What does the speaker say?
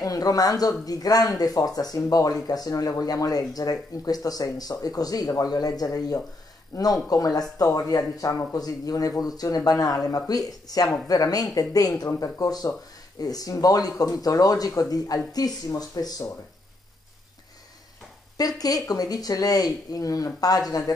Un romanzo di grande forza simbolica, se noi lo vogliamo leggere in questo senso, e così lo voglio leggere io, non come la storia, diciamo così, di un'evoluzione banale, ma qui siamo veramente dentro un percorso simbolico, mitologico di altissimo spessore. Perché, come dice lei in una pagina del